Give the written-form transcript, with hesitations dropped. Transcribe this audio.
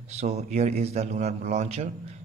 So here is the Lunar Launcher.